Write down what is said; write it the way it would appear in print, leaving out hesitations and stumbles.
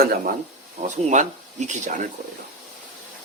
노란자만 속만 익히지 않을 거예요.